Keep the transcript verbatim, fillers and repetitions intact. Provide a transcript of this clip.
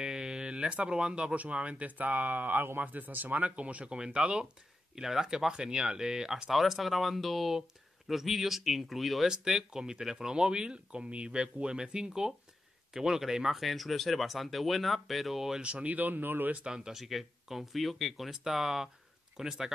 Eh, la está probando aproximadamente esta, algo más de esta semana, como os he comentado, y la verdad es que va genial. Eh, hasta ahora está grabando los vídeos, incluido este, con mi teléfono móvil, con mi B Q M cinco, que bueno, que la imagen suele ser bastante buena, pero el sonido no lo es tanto, así que confío que con esta, con esta